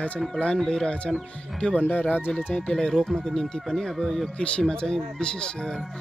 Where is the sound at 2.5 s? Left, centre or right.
Left.